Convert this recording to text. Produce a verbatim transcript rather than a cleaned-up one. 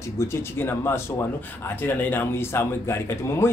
Gwe ki ekigenda mu maaso wano? Ate era naye n'amuyisaamu eggaali. Kati.